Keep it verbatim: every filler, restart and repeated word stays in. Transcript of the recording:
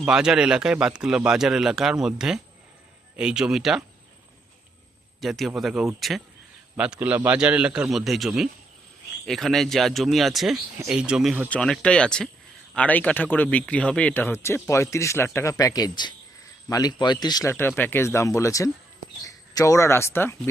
বাজার এলাকায়, বাদকুল্লা বাজার এলাকার মধ্যে এই জমিটা, জাতীয় পতাকা উঠছে। বাদকুল্লা বাজার এলাকার মধ্যে জমি। এখানে যা জমি আছে, এই জমি হচ্ছে অনেকটাই আছে, আড়াই কাঠা করে বিক্রি হবে। এটা হচ্ছে পঁয়ত্রিশ লাখ টাকা প্যাকেজ। মালিক পঁয়ত্রিশ লাখ টাকা প্যাকেজ দাম বলেছেন। চওড়া রাস্তা।